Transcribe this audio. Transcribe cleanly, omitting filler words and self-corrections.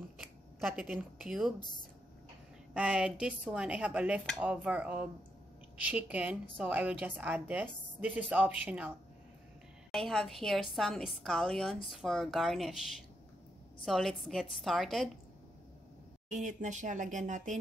Cut it in cubes. This one, I have a leftover of chicken, so I will just add this. This is optional. I have here some scallions for garnish. So let's get started. Init na siya, lagyan natin.